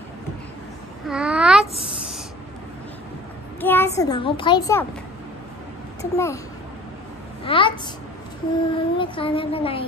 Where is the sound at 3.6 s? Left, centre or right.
Centre.